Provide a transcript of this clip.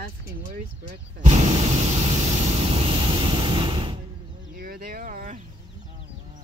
Asking, where is breakfast? Here they are.